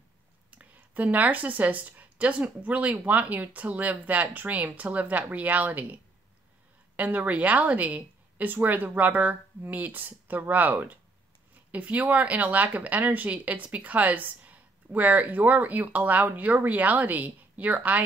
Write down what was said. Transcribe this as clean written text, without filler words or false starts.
The narcissist doesn't really want you to live that dream, to live that reality. And the reality is where the rubber meets the road. If you are in a lack of energy, it's because where you've allowed your reality, your I